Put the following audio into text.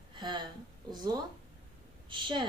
ها ظ ش.